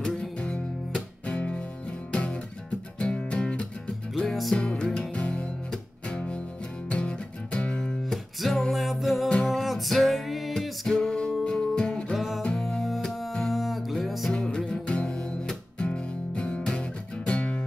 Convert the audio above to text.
Glycerine. Don't let the days go by, glycerine.